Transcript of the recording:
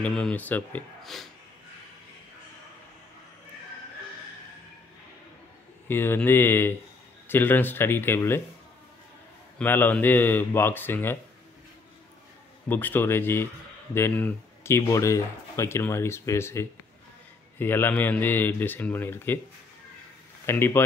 ரெண்டுமே மிஸ்அப்பு. இது வந்து children study table. மேலே வந்து பாக்ஸுங்க, புக் ஸ்டோரேஜு, தென் கீபோர்டு வைக்கிற மாதிரி ஸ்பேஸு, இது எல்லாமே வந்து டிசைன் பண்ணியிருக்கு. கண்டிப்பாக.